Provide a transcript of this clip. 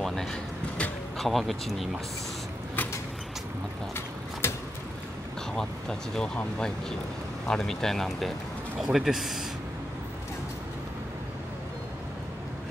はね、川口にいます。また変わった自動販売機あるみたいなんで、これです。